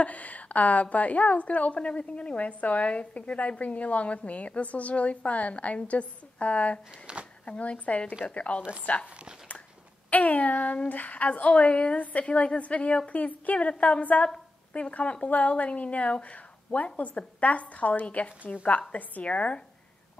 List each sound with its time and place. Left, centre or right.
0.0 s a woman's voice: left
7.1 s speech: right
7.4 s a woman's voice: left
10.0 s a woman's voice: left
13.1 s a woman's voice: left